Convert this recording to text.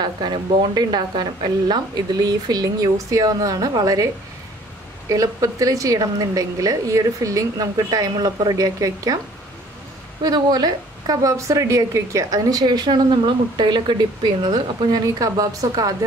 ഉണ്ടാക്കാനും ബോണ്ട ഉണ്ടാക്കാനും എല്ലാം ഇതിൽ ഈ ഫില്ലിങ് യൂസ് ചെയ്യാവുന്നതാണ്. വളരെ എളുപ്പത്തിൽ ചെയ്യണമെന്നുണ്ടെങ്കിൽ ഈ ഒരു ഫില്ലിങ് നമുക്ക് ടൈമുള്ളപ്പോൾ റെഡിയാക്കി വയ്ക്കാം. അപ്പോൾ ഇതുപോലെ കബാബ്സ് റെഡിയാക്കി വയ്ക്കുക. അതിന് ശേഷമാണ് നമ്മൾ മുട്ടയിലൊക്കെ ഡിപ്പ് ചെയ്യുന്നത്. അപ്പോൾ ഞാൻ ഈ കബാബ്സൊക്കെ ആദ്യം